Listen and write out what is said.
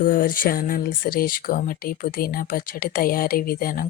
Our channel Suresh Komati. పుదీనా పచ్చడి తయారీ విధానం.